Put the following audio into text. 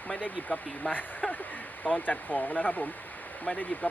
ไม่ได้หยิบกะปิมา ตอนจัดของนะครับผมไม่ได้หยิบกะ